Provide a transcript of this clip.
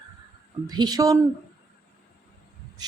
ভীষণ।